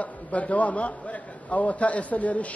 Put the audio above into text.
بەردەوامە. ئەوە تا ئێستا لێرەش.